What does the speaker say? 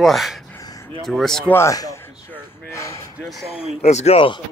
Squat. Do a squat. Shirt, man. Just only Let's go.